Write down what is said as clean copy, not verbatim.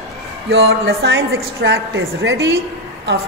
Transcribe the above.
Your Lassaigne's extract is ready.